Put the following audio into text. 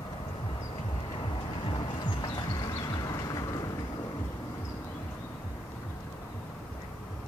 (no speech)